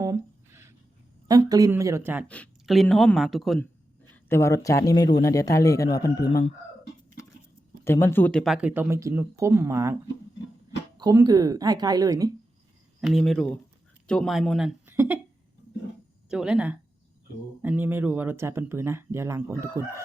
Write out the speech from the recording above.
อม เอ้อกลิ่นไม่ใช่รสชาติกลิ่นหอมมากทุกคน แต่ว่ารสชาตินี่ไม่รู้นะเดี๋ยวทาเลกันว่าพันผือมั่ง แต่มันสูตรแต่ป้าเคยต้มไม่กินคมมาก คมคือให้คายเลยนี่ อันนี้ไม่รู้ โจะไม้โมนั่น โจะเลยนะ อันนี้ไม่รู้ว่ารสชาติเป็นปืนนะ เดี๋ยวล้างก่อนทุกคน